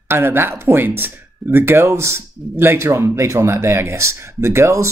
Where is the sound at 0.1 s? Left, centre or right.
Right.